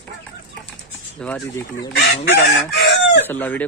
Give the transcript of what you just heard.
जवारी देख ली, अभी गेहूँ भी डालना है इंशाल्लाह। वीडियो।